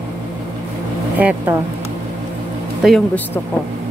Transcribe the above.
Eto. Ito yung gusto ko.